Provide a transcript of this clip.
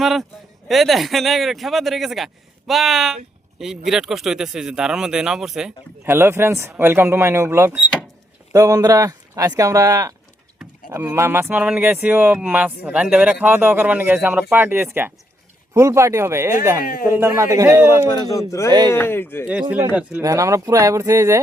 এই দেখেন খেপা ধরে গেছে গা। বা এই বিরাট কষ্ট হইতেছে যে ধারার মধ্যে না পড়ছে। Hello friends, welcome to my new blog. তো বন্ধুরা, আজকে আমরা মাছ মারবানি গেছি ও মাছ রান্ধতে বেড়ে খাওয়া দাওয়া করবানি গেছি। আমরা পার্টি, আজকে ফুল পার্টি হবে। এই দেখেন সিলিন্ডার মাথায় গেছে। এই দেখেন আমরা পুরো আয় পড়ছি। এই যে।